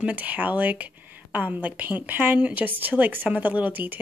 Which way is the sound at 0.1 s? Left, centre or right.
Right.